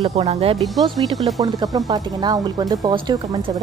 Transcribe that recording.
போனாங்க. Big pass வீட்டுக்குள்ளே போனதுக்கப்புறம் பார்த்தீங்கன்னா அவங்களுக்கு வந்து பாசிட்டிவ் கமெண்ட்ஸை விட